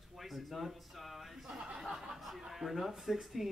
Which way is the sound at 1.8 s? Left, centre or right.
Centre.